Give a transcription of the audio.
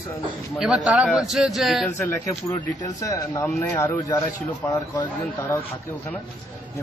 এবার তারা বলছে যে ডিটেলসে লেখে, পুরো ডিটেলসে নাম নেই, আরও যারা ছিল পাড়ার কয়েকজন তারাও থাকে ওখানে।